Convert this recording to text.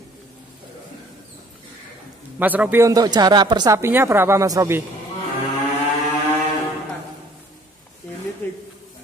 Mas Robi, untuk jarak per sapinya berapa Mas Robi? Ini.